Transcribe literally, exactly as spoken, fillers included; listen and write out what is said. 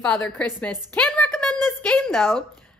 Father Christmas. Can recommend this game though.